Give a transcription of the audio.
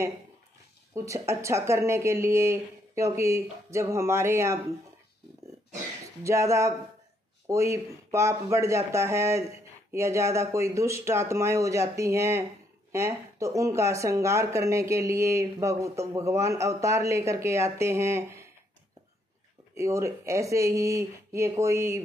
कुछ अच्छा करने के लिए, क्योंकि जब हमारे यहाँ ज़्यादा कोई पाप बढ़ जाता है या ज़्यादा कोई दुष्ट आत्माएं हो जाती हैं तो उनका संहार करने के लिए भगवान अवतार लेकर के आते हैं। और ऐसे ही ये कोई।